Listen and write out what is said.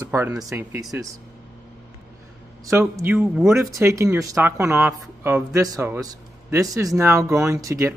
Apart in the same pieces. So you would have taken your stock one off of this hose. This is now going to get